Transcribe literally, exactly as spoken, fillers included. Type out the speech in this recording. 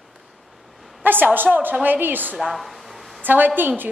那小时候成为历史啊，成为定局。